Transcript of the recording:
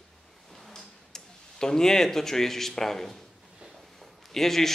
To nie je to, čo Ježiš spravil. Ježiš